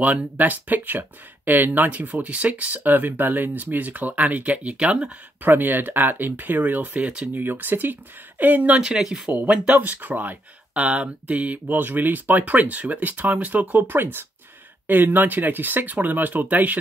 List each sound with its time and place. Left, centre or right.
0.0 s speech: right
5.4 s speech: right
7.0 s speech: right
7.3 s speech: right
8.8 s speech: centre
9.5 s speech: right
13.9 s speech: right